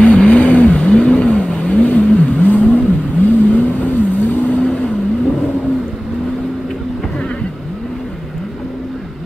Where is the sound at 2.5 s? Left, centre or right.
Left.